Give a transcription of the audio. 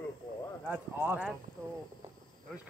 That's awesome. That's cool. Those